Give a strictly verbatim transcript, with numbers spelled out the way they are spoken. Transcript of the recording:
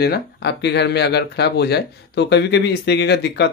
लेना। आपके घर में अगर ख़राब हो जाए तो कभी कभी इस तरीके का दिक्कत।